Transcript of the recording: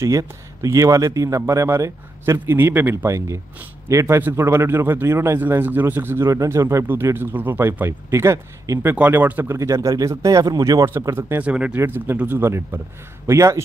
चाहिए तो ये वाले तीन नंबर है हमारे, सिर्फ इन्हीं पे मिल पाएंगे। 8564880530, 9696066089, 7523864455, ठीक है। इन पे कॉल या व्हाट्सएप करके जानकारी ले सकते हैं या फिर मुझे व्हाट्सएप कर सकते हैं 7838692618 पर। भैया।